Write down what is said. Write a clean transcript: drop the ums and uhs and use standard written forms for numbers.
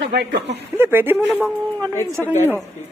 Sa bike ko. Hindi, pwede mo namang ano yun sa kanya.